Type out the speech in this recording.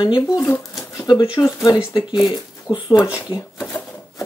Не буду, чтобы чувствовались такие кусочки.